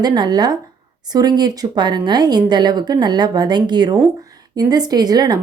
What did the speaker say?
நல்லா சுருங்கிருச்சு பாருங்கள். இந்த அளவுக்கு நல்லா வதங்கிரும். இந்த ஸ்டேஜில் நம்ம